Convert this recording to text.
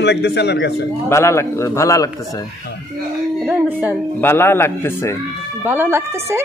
লাগতেছে আমার কাছে? ভালা লাগতেছে। I don't understand. বালা লাগতেছে। Bala লাগতেছে?